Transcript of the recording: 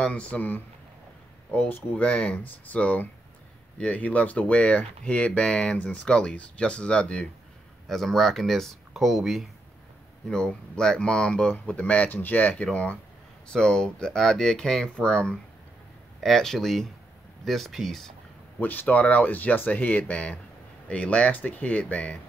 Some old school Vans. So yeah, he loves to wear headbands and scullies just as I do, as I'm rocking this Kobe, you know, Black Mamba with the matching jacket on. So the idea came from actually this piece, which started out as just a headband, a elastic headband.